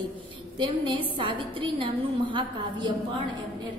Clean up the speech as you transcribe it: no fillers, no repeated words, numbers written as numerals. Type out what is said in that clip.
તેમણે સાવિત્રી નામનું મહાકાવ્ય પણ એમને.